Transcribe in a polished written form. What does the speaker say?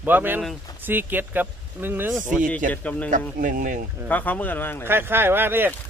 บ่แม่น47กับ11 47 กับ กับ 11 11 เขาเมื่อกันว่างไหน คล้ายๆว่าเลข